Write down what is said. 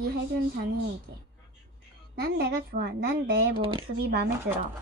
이해준 자니에게. 난 내가 좋아. 난 내 모습이 마음에 들어.